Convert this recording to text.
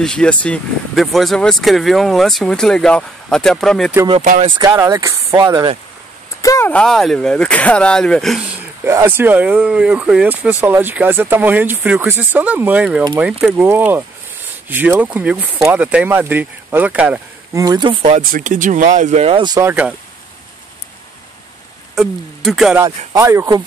Assim, depois eu vou escrever um lance muito legal, até pra meter o meu pai, mas cara, olha que foda, velho. Caralho, velho, do caralho, velho. Assim, ó, eu conheço o pessoal lá de casa, tá morrendo de frio, com exceção da mãe, meu. A mãe pegou gelo comigo foda, até em Madrid. Mas, ó, cara, muito foda, isso aqui é demais, velho. Olha só, cara. Do caralho. Ah, eu comprei.